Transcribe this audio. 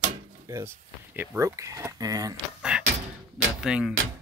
Because it broke and the thing